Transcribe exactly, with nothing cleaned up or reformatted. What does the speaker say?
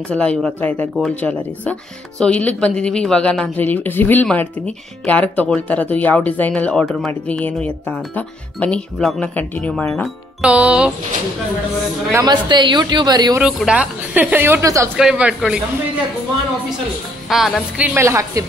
ಎಲ್ಲ ಇವ್ರ ಹತ್ರ ಇದೆ gold jewelleries. So ಇಲ್ಲಿಗೆ ಬಂದಿದ್ದೀವಿ. ಇವಾಗ ನಾನು ರಿವಿಲ್ ಮಾಡ್ತೀನಿ ಯಾರಿಗೆ ತಗೊಳ್ತಾ ಇರೋದು, ಯಾವ ಡಿಸೈನಲ್ಲಿ ಆರ್ಡರ್ ಮಾಡಿದ್ವಿ, ಏನು ಎತ್ತ ಅಂತ. ಬನ್ನಿ ವ್ಲಾಗ್ನ ಕಂಟಿನ್ಯೂ ಮಾಡೋಣ. ನಮಸ್ತೆ, ಯೂಟ್ಯೂಬರ್ ಇವರು ಕೂಡ, ಇವ್ರನ್ನೂ ಸಬ್ಸ್ಕ್ರೈಬ್ ಮಾಡ್ಕೊಳ್ಳಿ. ಹಾ, ನಾನು ಸ್ಕ್ರೀನ್ ಮೇಲೆ ಹಾಕ್ತೀನಿ.